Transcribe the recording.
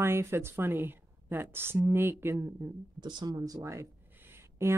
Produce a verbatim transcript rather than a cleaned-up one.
It's funny, that snake in, into someone's life. And